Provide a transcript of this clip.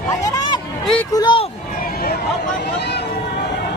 Ikulong!